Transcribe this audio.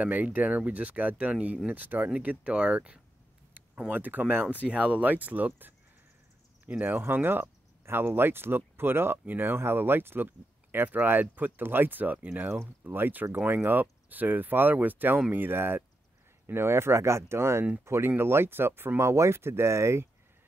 I made dinner. We just got done eating. It's starting to get dark. I wanted to come out and see how the lights looked, you know, hung up. How the lights looked put up, you know, how the lights looked after I had put the lights up, you know. The lights were going up. So the Father was telling me that, you know, after I got done putting the lights up for my wife today,